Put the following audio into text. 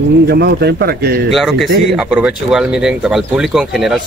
Un llamado también para que... Claro que sí, aprovecho igual, miren, al público en general.